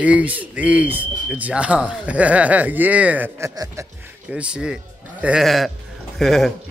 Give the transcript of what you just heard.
These, good job. Yeah. Good shit.